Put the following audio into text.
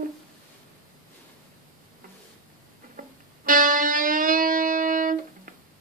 (no speech)